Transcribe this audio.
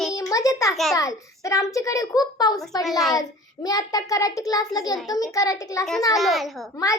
मजेत असाल. तर आमच्याकडे खूप पाऊस पडला आज. मी आता कराटे क्लासला गेलतो, मी कराटे क्लासला आलो. माझ.